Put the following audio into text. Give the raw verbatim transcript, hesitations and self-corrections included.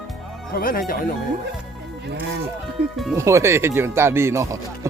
ข่อยเพิ่นให้เจ้าไอ้หนุ่ม โอ้ยจะเป็นตาดีเนาะ